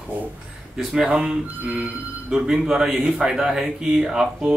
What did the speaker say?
हो, जिसमें हम दूरबीन द्वारा यही फ़ायदा है कि आपको।